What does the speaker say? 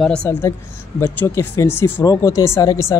12 साल तक बच्चों के फैंसी फ्रॉक होते हैं सारे के सारे।